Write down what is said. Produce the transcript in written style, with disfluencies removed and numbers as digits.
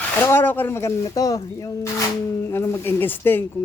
Araw-araw ka rin magano nito, yung ano mag-engage din kung.